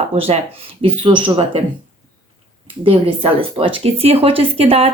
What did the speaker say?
Уже відсушувати. Дивлюся, листочки ці хочу скидати.